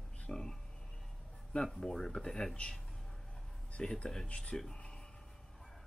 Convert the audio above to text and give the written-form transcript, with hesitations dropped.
So not border, but the edge. So hit the edge too.